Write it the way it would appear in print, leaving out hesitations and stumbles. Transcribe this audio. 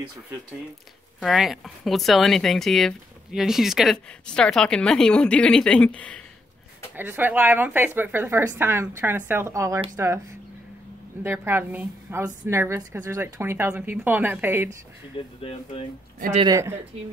For 15? Right. We'll sell anything to you. You just got to start talking money. We'll do anything. I just went live on Facebook for the first time trying to sell all our stuff. They're proud of me. I was nervous because there's like 20,000 people on that page. She did the damn thing. I did it.